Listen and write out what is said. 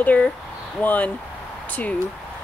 Shoulder, 1, 2,